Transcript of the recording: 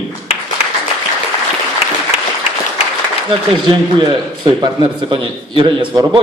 Jak też dziękuję swojej partnerce pani Irenie Swaroboń.